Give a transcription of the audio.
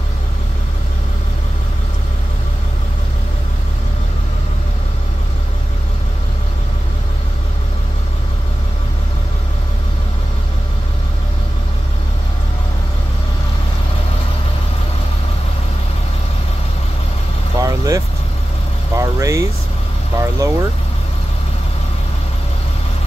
Bar lift, bar raise, bar lower.